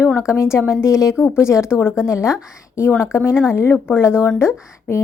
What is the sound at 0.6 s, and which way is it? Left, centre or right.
Speech, left.